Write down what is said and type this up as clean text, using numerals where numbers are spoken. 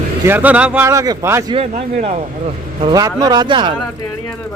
ઘેર તો ના પાડા કે ભા સિવાય ના મેળાવો, રાતનો રાજા.